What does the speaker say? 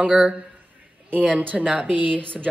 And to not be subjected.